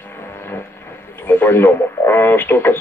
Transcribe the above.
Этому больному. А что